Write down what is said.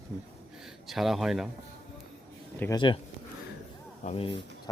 ছাড়া হয় না, ঠিক আছে। আমি।